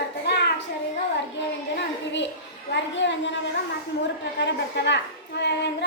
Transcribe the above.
ಬರ್ತದ. ಆ ಅಕ್ಷರಿಗೆ ವರ್ಗೀಯ ವ್ಯಂಜನ ಅಂತೀವಿ. ವರ್ಗೀಯ ವ್ಯಂಜನದಾಗ ಮತ್ತೆ ಮೂರು ಪ್ರಕಾರ ಬರ್ತಾವ. ಅವು.